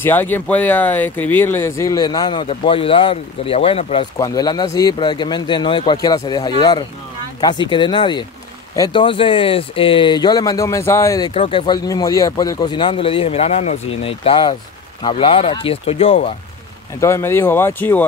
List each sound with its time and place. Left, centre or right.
0.0 s speech: centre; by 16.3 s left
17.0 s speech: centre